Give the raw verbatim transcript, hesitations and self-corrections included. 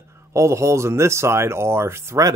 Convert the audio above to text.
All the holes in this side are threaded.